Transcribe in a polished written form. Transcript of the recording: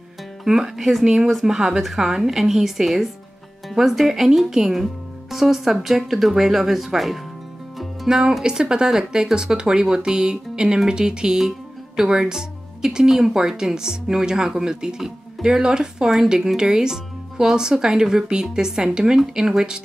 His name was Mahabat Khan, and he says, "Was there any king so subject to the will of his wife?" Now, इससे पता लगता है कि उसको थोड़ी बहुत ही enmity थी towards कितनी importance Noor Jahan को मिलती थी. There are a lot of foreign dignitaries who also kind of repeat this sentiment in which